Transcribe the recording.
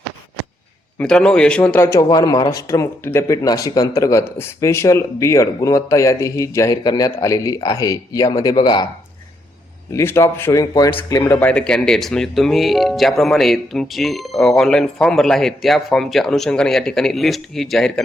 मित्रांनो, यशवंतराव चव्हाण महाराष्ट्र मुक्त विद्यापीठ नाशिक अंतर्गत स्पेशल B.Ed गुणवत्ता यादी ही जाहीर करण्यात आलेली आहे. यामध्ये बघा, list of showing points claimed by the candidates, म्हणजे तुम्ही ज्याप्रमाणे तुमची ऑनलाईन फॉर्म भरला आहे, त्या फॉर्मच्या अनुषंगाने या ठिकाणी लिस्ट ही जाहीर करण्यात.